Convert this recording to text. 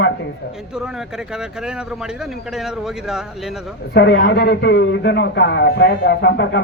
ಮಾಡ್ತೀವಿ ಸರ್. ಎಂತೂರು ಕರೆ ಕರೆ ಕರೆ ಏನಾದರೂ ಮಾಡಿದ್ರಾ? ನಿಮ್ಮ ಕಡೆ ಏನಾದರೂ ಹೋಗಿದ್ರಾ ಅಲ್ಲಿ ಏನಾದರೂ? ಸರ್, ಯಾವುದೇ ರೀತಿ ಇದನ್ನು ಪ್ರಯತ್ನ ಸಂಪರ್ಕ.